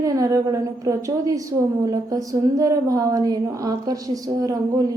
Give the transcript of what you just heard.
ನರಗಳನ್ನು ಪ್ರಚೋದಿಸುವ ಮೂಲಕ ಸುಂದರ ಭಾವನೆಯನ್ನು ಆಕರ್ಷಿಸುವ ರಂಗೋಲಿ.